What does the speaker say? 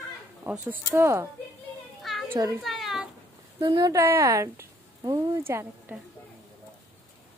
অসুস্থ শরীর, তুমিও টায়ার্ড? ও যে আরেকটা।